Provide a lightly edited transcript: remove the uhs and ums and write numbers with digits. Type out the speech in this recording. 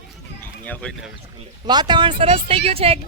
વાતાવરણ સરસ થઈ ગયું છે.